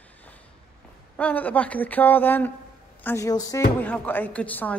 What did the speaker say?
Round at the back of the car then, as you'll see, we have got a good size